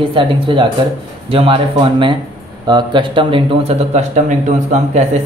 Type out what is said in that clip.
settings पे जाकर जो हमारे फ़ोन में कस्टम रिंगटोन्स है तो कस्टम रिंगटोन्स को हम कैसे